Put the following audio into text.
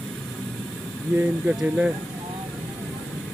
ये इनका ठेला है।